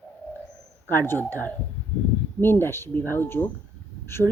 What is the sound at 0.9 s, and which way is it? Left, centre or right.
Speech, left.